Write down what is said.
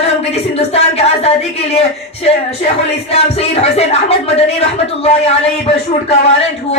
कि जिस हिंदुस्तान के आज़ादी के लिए शेखुल इस्लाम सैयद हुसैन अहमद मदनी रहमतुल्लाहि अलैहि पर शूट का वारंट हुआ।